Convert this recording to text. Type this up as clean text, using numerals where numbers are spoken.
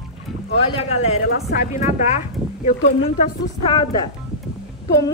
Olha, galera, ela sabe nadar. Eu tô muito assustada. Tô